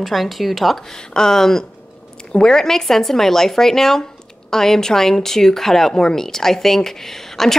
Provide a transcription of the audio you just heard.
I'm trying to talk. Where it makes sense in my life right now, I am trying to cut out more meat. I think I'm